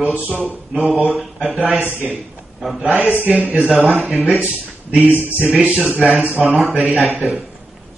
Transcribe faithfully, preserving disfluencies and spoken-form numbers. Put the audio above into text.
Also know about a dry skin. Now, dry skin is the one in which these sebaceous glands are not very active.